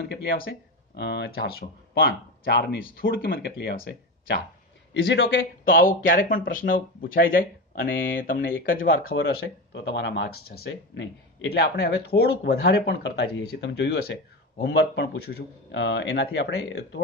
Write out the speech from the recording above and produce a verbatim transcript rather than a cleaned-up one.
કેટલી આવશે? ચારસો. પણ ચારની સ્થૂળ કિંમત કેટલી આવશે? ચાર. Is it okay? તો આવો ક્યારેક પણ પ્રશ્ન પૂછાઈ જાય અને તમને એક જ વાર ખબર હશે તો તમારા માર્ક્સ જશે નહીં. એટલે આપણે હવે થોડુંક વધારે પણ કરતા જઈએ છીએ. તમે જોયું હશે, હોમવર્ક પણ પૂછું છું, એનાથી આપણે.